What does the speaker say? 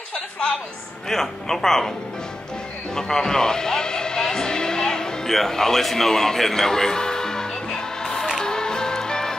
Thanks for the flowers. Yeah, no problem. No problem at all. Love you. Bye. See you tomorrow. Yeah, I'll let you know when I'm heading that way. Okay.